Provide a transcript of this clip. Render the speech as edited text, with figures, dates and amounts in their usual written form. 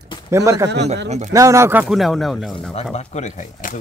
Member কাকু, নাও নাও কাকু, নাও নাও নাও নাও, ভাগ করে খাই।